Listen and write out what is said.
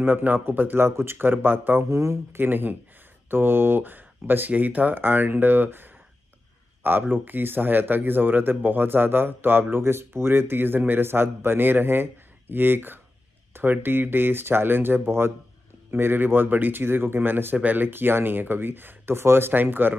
मैं अपने आप को पतला कुछ कर पाता हूँ कि नहीं। तो बस यही था। एंड आप लोग की सहायता की ज़रूरत है बहुत ज़्यादा, तो आप लोग इस पूरे 30 दिन मेरे साथ बने रहें। ये एक 30 डेज़ चैलेंज है, बहुत मेरे लिए बहुत बड़ी चीज़ है क्योंकि मैंने इससे पहले किया नहीं है कभी, तो फर्स्ट टाइम कर।